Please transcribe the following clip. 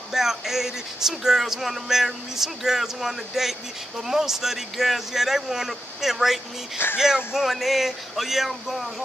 About 80. Some girls wanna marry me, some girls wanna date me, but most of these girls, yeah, they wanna rape me. Yeah, I'm going in, oh yeah, I'm going home.